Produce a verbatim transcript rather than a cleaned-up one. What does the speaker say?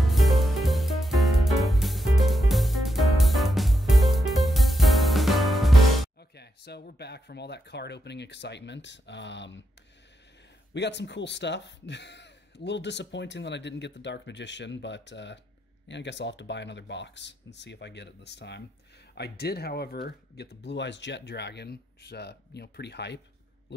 Okay, so we're back from all that card opening excitement. Um, we got some cool stuff. A little disappointing that I didn't get the Dark Magician, but uh, yeah, I guess I'll have to buy another box and see if I get it this time. I did, however, get the Blue Eyes Jet Dragon, which is uh, you know, pretty hype.